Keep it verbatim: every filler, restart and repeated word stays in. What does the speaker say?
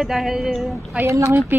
Dahil ayan lang yung